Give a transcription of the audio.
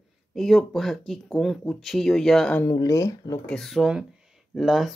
Y yo pues aquí con un cuchillo ya anulé lo que son las